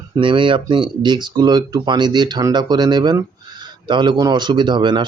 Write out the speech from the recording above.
নেমেই আপনি ডিস্কগুলো একটু পানি দিয়ে ঠান্ডা করে নেবেন, তাহলে কোনো অসুবিধা হবে না।